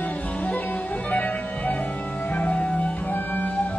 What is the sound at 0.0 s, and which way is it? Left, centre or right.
Music, left.